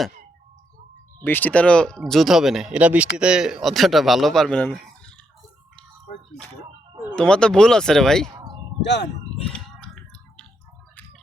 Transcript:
বৃষ্টিতে আরো জুত হবে না, এটা বৃষ্টিতে অতটা ভালো পারবে না। তোমার তো ভুল আছে রে ভাই। জান।